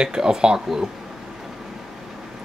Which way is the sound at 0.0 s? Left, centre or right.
Centre.